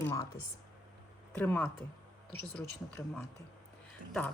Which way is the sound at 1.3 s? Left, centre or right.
Centre.